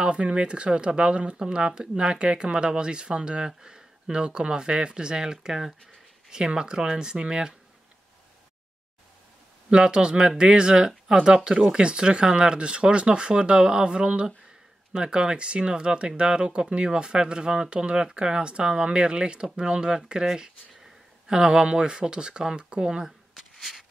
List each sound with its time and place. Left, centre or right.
0.0 s speech: right
9.7 s speech: right
23.0 s shuffling cards: centre